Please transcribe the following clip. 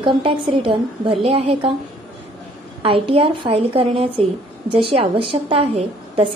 Income tax return भरले आहे का? ITR file करण्याची जशी आवश्यकता आहे तसे.